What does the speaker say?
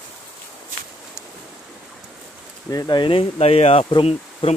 នេះដីនេះដីព្រំ។